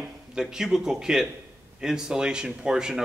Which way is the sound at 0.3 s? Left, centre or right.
Centre.